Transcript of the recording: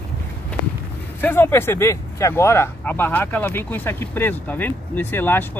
Vocês vão perceber que agora a barraca ela vem com isso aqui preso, tá vendo? Nesse elástico.